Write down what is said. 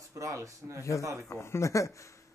Τις προάλλες, είναι αρκετά δικό μου. Ναι.